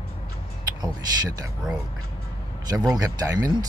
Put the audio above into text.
Holy shit, that Rogue. Does that Rogue have diamonds?